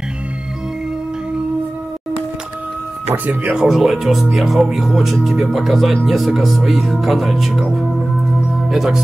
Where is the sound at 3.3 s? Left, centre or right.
Centre.